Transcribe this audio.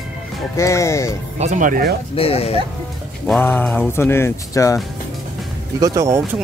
오케이. 5마리예요? 네. 와, 우선은 진짜 이것저것 엄청.